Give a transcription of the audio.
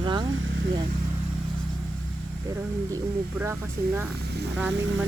Yan. Pero hindi umubra kasi nga maraming.